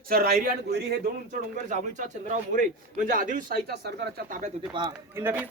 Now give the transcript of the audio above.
Sir Rairi आणि गोयरी हे दोन उंच डोंगर जावळीचा चंद्रराव मोरे म्हणजे आदिलशाहीच्या सरदाराच्या ताब्यात होते. पहा, हिंदवी.